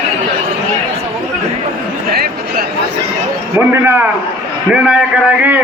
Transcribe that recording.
ಮುಂದಿನ ನಿರ್ಣಾಯಕರಾಗಿ.